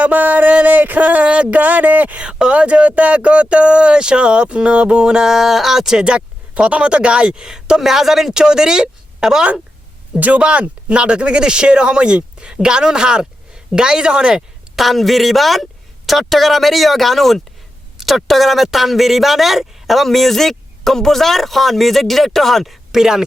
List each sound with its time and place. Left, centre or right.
0.0 s a sound: right
1.5 s a sound: right
2.1 s speech: right
6.1 s a woman's voice: right; by 8.3 s centre
8.3 s speech: centre
10.2 s a sound: right
10.4 s a woman's voice: right
14.8 s speech: centre
22.9 s speech: centre